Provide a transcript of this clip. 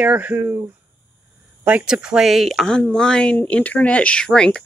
Who like to play online internet shrink.